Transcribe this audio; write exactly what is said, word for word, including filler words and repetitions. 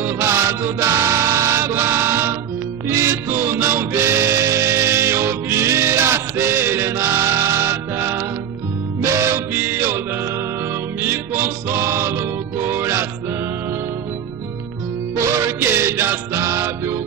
Raso d'água e tu não vem ouvir a serenata. Meu violão me consola o coração, porque já sabe o